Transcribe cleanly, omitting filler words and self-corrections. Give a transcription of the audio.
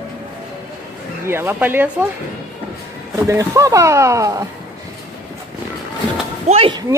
Ева полезла. Радомир, хоба! Ой, не.